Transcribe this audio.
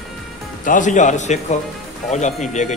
10,000 सिख फौज अपनी ले के।